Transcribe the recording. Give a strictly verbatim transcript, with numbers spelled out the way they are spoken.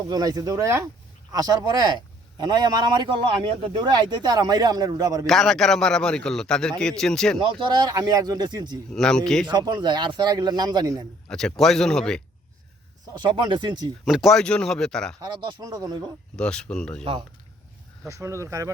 লোকজন আইছে দৌড়াইয়া, আসার পরে এনয় মারামারি করলো। আমি এনতে দৌড়ে আইতে আইতে আর আমাইরা আপনার উঠা পারবে। কারা কারা মারামারি করলো তাদেরকে চিনছেন? নলচরের আমি একজনকে চিনছি। নাম কি? এই স্বপন যায়, আর সারা গুলোর নাম জানি না আমি। আচ্ছা, কয়জন হবে? স্বপনকে চিনছি। মানে কয়জন হবে তারা? সারা দশ পনেরো জন হইব। দশ পনেরো জন। হ্যাঁ। দশ পনেরো জন। কারে?